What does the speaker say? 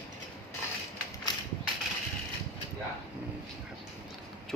ครับ